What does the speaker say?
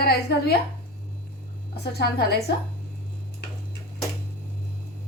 Rice घालूया, असं छान घालायचं.